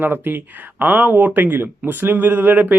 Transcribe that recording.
നടത്തി ആ വോട്ടെങ്കിലും മുസ്ലിം വിരുദ്ധതയുടെ.